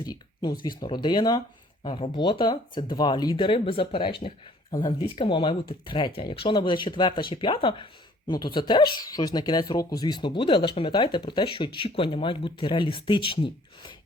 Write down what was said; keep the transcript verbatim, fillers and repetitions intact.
Рік. Ну, звісно, родина, робота — це два лідери беззаперечних, але англійська мова має бути третя. Якщо вона буде четверта чи п'ята, ну, то це теж щось на кінець року, звісно, буде, але ж пам'ятайте про те, що очікування мають бути реалістичні.